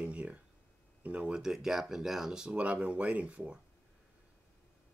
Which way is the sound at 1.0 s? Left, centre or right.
Right.